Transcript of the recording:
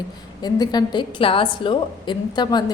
ఎందుకంటే క్లాస్లో ఎంతమంది.